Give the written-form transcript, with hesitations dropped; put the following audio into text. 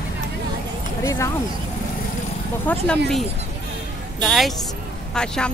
अरे राम, बहुत लंबी। गाइस आज शाम।